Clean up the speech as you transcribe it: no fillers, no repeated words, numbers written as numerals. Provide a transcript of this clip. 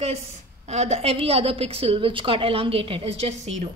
Because the every other pixel which got elongated is just 0.